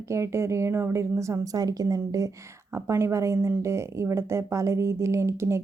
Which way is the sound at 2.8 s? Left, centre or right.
Right.